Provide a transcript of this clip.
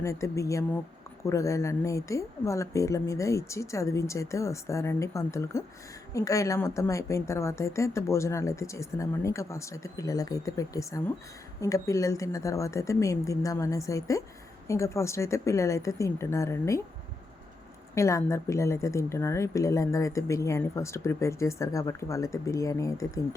అయితే బియ్యము, కూరగాయలు అన్నీ అయితే వాళ్ళ పేర్ల మీద ఇచ్చి చదివించి అయితే వస్తారండి పంతులకు. ఇంకా ఇలా మొత్తం అయిపోయిన తర్వాత అయితే భోజనాలు అయితే చేస్తున్నామండి. ఇంకా ఫస్ట్ అయితే పిల్లలకైతే పెట్టేసాము. ఇంకా పిల్లలు తిన్న తర్వాత అయితే మేము తిందాం అనేసి అయితే ఇంకా ఫస్ట్ అయితే పిల్లలు అయితే తింటున్నారండి. ఇలా అందరు పిల్లలు అయితే తింటున్నారు. ఈ పిల్లలందరూ అయితే బిర్యానీ ఫస్ట్ ప్రిపేర్ చేస్తారు కాబట్టి వాళ్ళైతే బిర్యానీ అయితే తింటున్నారు.